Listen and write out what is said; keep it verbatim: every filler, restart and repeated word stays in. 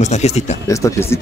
Esta fiestita. Esta fiestita.